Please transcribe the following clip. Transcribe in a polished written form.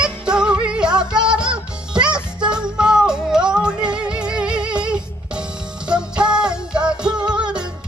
Victory, I've got a testimony. Sometimes I couldn't.